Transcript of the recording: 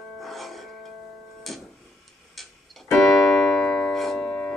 (no speech)